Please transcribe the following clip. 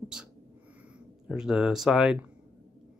Oops. There's the side.